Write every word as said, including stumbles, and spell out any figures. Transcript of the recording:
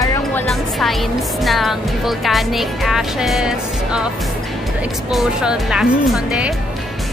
Parang walang signs ng volcanic ashes of the explosion last Mm. Sunday.